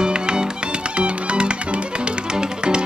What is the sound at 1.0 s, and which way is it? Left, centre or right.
Music, right.